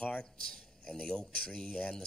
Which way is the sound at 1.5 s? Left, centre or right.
Left.